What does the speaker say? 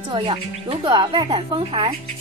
作用。如果外感风寒。